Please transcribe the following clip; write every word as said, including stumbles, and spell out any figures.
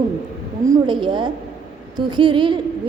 உன்னுடைய துகிரில்.